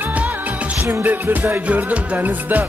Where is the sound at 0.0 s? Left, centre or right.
Right.